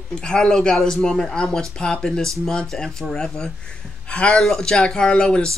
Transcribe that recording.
Harlow got his moment on What's Poppin' this month and forever. Jack Harlow with his